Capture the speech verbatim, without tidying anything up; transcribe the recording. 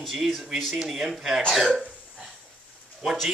Jesus, we've seen the impact of what Jesus.